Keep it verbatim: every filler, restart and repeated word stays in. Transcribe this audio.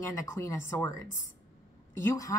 In the Queen of Swords. You have